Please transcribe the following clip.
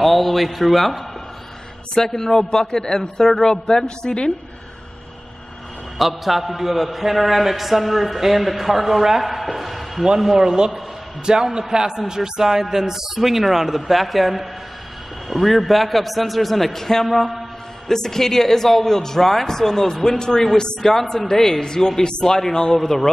All the way throughout. Second row bucket and third row bench seating. Up top you do have a panoramic sunroof and a cargo rack. One more look down the passenger side, then swinging around to the back end. Rear backup sensors and a camera. This Acadia is all-wheel drive, so in those wintry Wisconsin days, you won't be sliding all over the road.